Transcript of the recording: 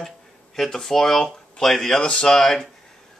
Hit the foil, play the other side.